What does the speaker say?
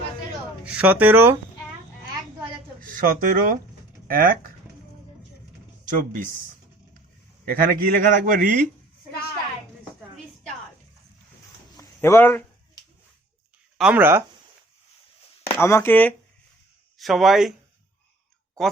17 17/1/24। এখানে কি লেখা থাকবে? রি। এবার আমরা আমাকে সবাই।